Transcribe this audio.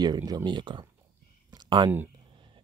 Here in Jamaica. And